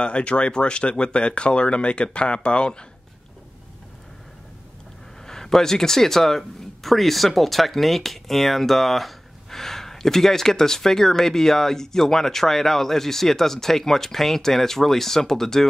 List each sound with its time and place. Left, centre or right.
0.0 s speech: left
5.2 s speech: centre